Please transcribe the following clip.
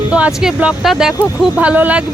তো আজকে ব্লগটা দেখো, খুব ভালো লাগবে।